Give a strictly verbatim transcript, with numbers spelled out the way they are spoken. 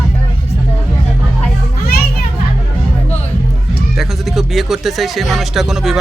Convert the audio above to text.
অসুস্থ, তারপরে ভাই বোন। এখন যদি কেউ বিয়ে করতে চায়, সেই মানুষটা কোনো বিবাহ।